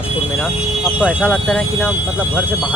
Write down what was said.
में ना अब तो ऐसा लगता है ना कि ना मतलब घर से बाहर।